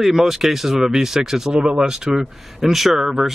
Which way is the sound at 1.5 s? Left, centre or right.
Right.